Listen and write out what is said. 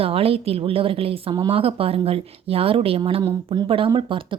ஆலயத்தில் உள்ளவர்களை சமமாக பாருங்கள். யாருடைய மனமும் புண்படாமல் பார்த்து.